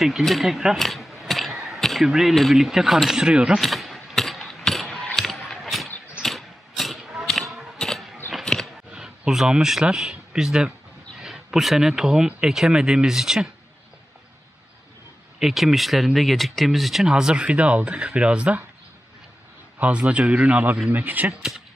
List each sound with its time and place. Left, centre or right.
0.0 s speech: centre
0.8 s mechanisms: centre
2.0 s speech: centre
3.5 s mechanisms: centre
5.1 s a sound: centre
6.2 s vehicle: centre
7.2 s a sound: centre
8.9 s speech: centre
15.3 s speech: centre
17.0 s speech: centre
19.8 s speech: right
21.3 s speech: centre